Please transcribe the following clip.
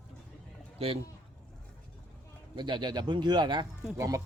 จริง อย่าเพิ่งเชื่อนะ ลองมา